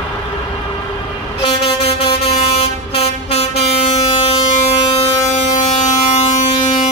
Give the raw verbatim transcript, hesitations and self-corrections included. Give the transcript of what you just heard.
(no speech)